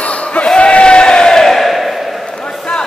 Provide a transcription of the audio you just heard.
North, south.